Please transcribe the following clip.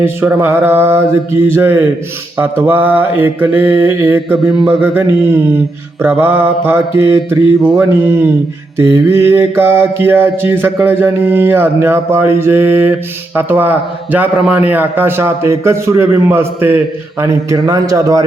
ज्ञानेश्वर महाराज की जय. अथवा एकले एक बिंब गगनी, प्रभा फाके त्रिभुवनी, तेवी एकाकियाची सकळ जनी आज्ञा पाळीजे. अथवा ज्याप्रमाणे आकाशात एकच सूर्यबिंब असते आणि किरणांच्या द्वारे.